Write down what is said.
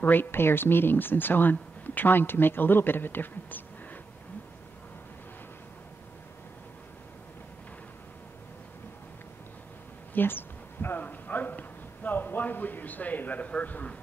Ratepayers meetings and so on, trying to make a little bit of a difference. Yes? Now, why would you say that a person